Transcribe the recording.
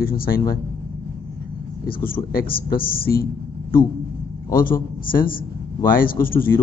Sin y is equals to x plus c2. Also, since y is equals to 0.